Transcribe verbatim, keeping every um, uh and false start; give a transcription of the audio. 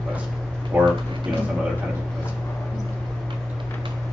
Request, or you know, some other kind of request.